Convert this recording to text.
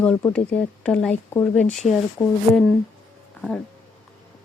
গল্পটিকে একটা লাইক করবেন, শেয়ার করবেন আর।